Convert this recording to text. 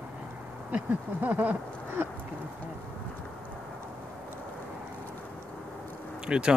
What can I say? Hey, Tom.